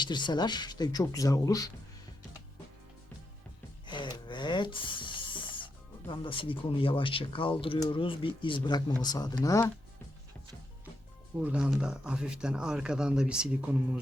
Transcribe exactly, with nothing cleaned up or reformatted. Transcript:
Yerleştirseler de çok güzel olur. Evet. Buradan da silikonu yavaşça kaldırıyoruz. Bir iz bırakmaması adına. Buradan da hafiften arkadan da bir silikonumuz.